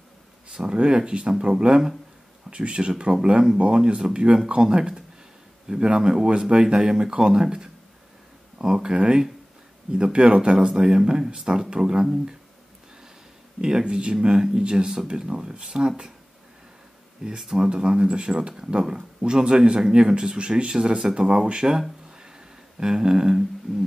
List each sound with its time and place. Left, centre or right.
0.6 s speech: right
13.6 s speech: centre
17.4 s speech: centre
17.6 s speech: right